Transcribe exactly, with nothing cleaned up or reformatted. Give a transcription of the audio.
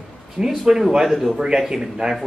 Can you explain to me why the delivery guy came at nine